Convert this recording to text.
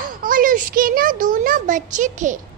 और उसके ना दो ना बच्चे थे।